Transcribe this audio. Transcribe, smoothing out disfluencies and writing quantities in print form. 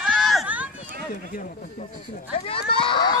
Tranquilo, tranquilo, tranquilo, tranquilo.